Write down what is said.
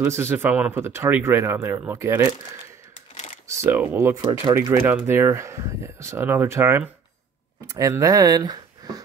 This is if I want to put the tardigrade on there and look at it. So we'll look for a tardigrade on there another time. And then